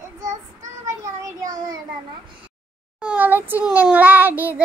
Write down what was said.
Just ഒന്ന് പഠിക്കണ video ആണ് ഇടണേ. നിങ്ങൾ ചിഹ്നങ്ങൾ ആഡ് ചെയ്ത്.